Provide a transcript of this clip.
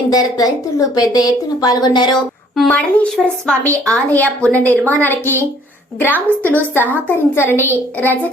తదితరులు పెద్ద ఎత్తున పాల్గొన్నారు. మడలేశ్వర స్వామి ఆలయ పునర్నిర్మాణానికి గ్రామస్తులు సహకరించాలని రజక